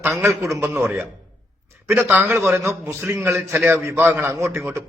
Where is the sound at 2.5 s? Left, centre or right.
Right.